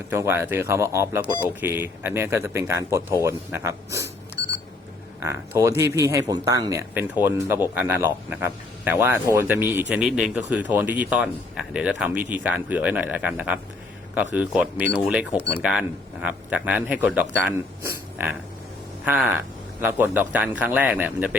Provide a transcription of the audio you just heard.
จนกว่าจะเจอคำว่า off แล้วกดโอเค อันเนี้ยก็จะเป็นการปลดโทนนะครับ โทนที่พี่ให้ผมตั้งเนี่ยเป็นโทนระบบอนาล็อกนะครับ แต่ว่าโทนจะมีอีกชนิดหนึ่งก็คือโทนดิจิตอลอ่ะเดี๋ยวจะทำวิธีการเผื่อไว้หน่อยแล้วกันนะครับ ก็คือกดเมนูเลข 6 เหมือนกันนะครับ จากนั้นให้กดดอกจัน ถ้าเรากดดอกจันครั้งแรกเนี่ยมันจะเป็น